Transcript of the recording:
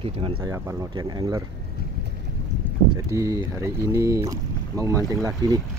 Dengan saya Parno Dieng Angler. Jadi hari ini mau mancing lagi nih.